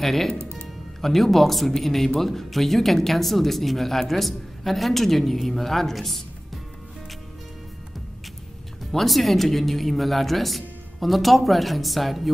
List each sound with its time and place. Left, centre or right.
0.0 s a woman's voice: centre
0.4 s music: right
1.0 s a woman's voice: centre
8.9 s a woman's voice: centre